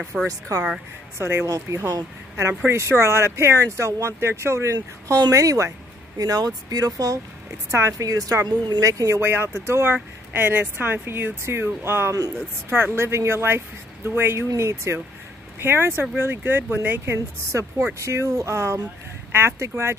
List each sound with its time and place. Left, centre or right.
0.0 s speech: centre
0.3 s speech: right
1.1 s speech: right
1.5 s speech: right
6.1 s speech: right
9.1 s speech: right
10.3 s speech: right
14.6 s speech: right